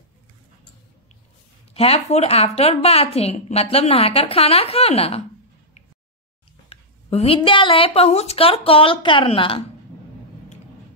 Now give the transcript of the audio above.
Have food after bathing मतलब नहाकर खाना खाना। विद्यालय पहुंचकर कॉल करना।